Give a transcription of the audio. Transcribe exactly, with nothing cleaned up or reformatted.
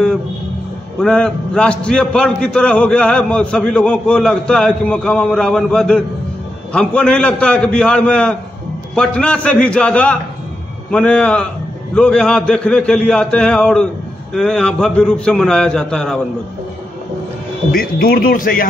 उन्हें राष्ट्रीय पर्व की तरह हो गया है। सभी लोगों को लगता है कि मोकामा में रावण वध, हमको नहीं लगता है कि बिहार में पटना से भी ज़्यादा माने लोग यहाँ देखने के लिए आते हैं और यहाँ भव्य रूप से मनाया जाता है रावण वध। दूर दूर से यहाँ।